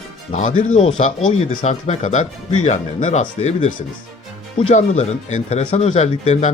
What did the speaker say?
Nadir de olsa 17 santime kadar büyüyenlerine rastlayabilirsiniz. Bu canlıların enteresan özelliklerinden